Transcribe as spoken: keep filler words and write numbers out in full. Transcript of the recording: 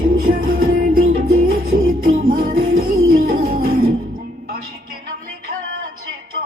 সাগরে ডুব দিয়েছি তোমার নিয়া, বাঁশিতে নাম লেখা আছে।